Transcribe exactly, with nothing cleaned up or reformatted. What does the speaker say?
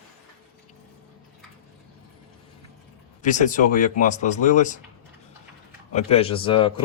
Після цього, як масло злилось, опять же.